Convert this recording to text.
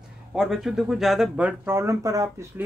और बच्चों देखो, ज़्यादा वर्ड प्रॉब्लम पर आप इसलिए